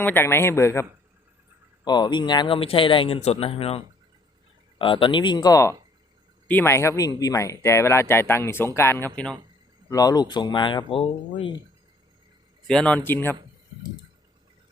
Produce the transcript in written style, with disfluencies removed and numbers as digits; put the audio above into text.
มาจากไหนให้เบิกครับ ก็วิ่งงานก็ไม่ใช่ได้เงินสดนะพี่น้อง ตอนนี้วิ่งก็ ปีใหม่ครับวิ่งปีใหม่ แต่เวลาจ่ายตังค์นี่สงกรานต์ครับพี่น้อง รอลูกส่งมาครับ โอ้ย เสือนอนกินครับ